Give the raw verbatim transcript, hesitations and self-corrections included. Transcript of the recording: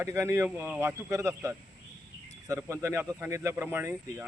ठिकाणी वाहतूक करत असतात. सरपंचांनी आता सांगितल्याप्रमाणे.